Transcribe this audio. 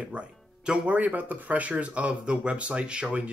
it right. Don't worry about the pressures of the website showing